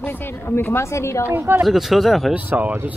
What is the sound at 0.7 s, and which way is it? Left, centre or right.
Speech, left.